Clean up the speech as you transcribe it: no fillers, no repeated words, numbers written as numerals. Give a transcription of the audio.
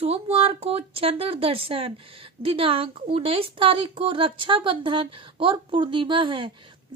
सोमवार को चंद्र दर्शन। दिनांक 19 तारीख को रक्षाबंधन और पूर्णिमा है।